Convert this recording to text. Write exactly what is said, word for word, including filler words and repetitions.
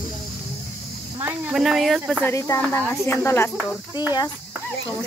Bueno amigos, pues ahorita andan haciendo las tortillas. Como